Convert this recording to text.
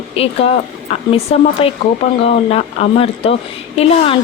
ఇక మిస్సమ్మపై కోపంగా ఉన్న అమర్తో ఇలా.